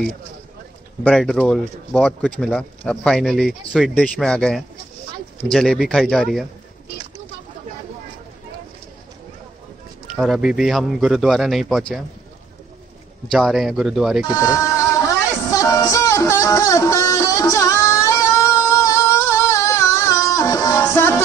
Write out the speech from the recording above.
Bread roll, बहुत कुछ मिला। अब finally sweet dish में आ गए हैं, जलेबी खाई जा रही है। और अभी भी हम गुरुद्वारा नहीं पहुँचे हैं, जा रहे हैं गुरुद्वारे की तरफ।